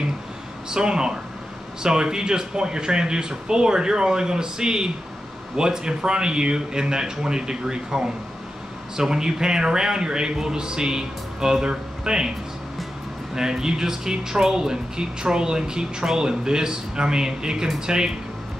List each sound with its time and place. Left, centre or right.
0.7 s a man's voice: centre
13.3 s a man's voice: centre